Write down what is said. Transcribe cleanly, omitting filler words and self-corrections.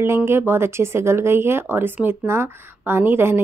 लेंगे। बहुत अच्छे से गल गई है और इसमें इतना पानी रहने।